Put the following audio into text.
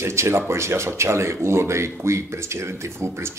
C'è la poesia sociale, uno dei cui precedenti fu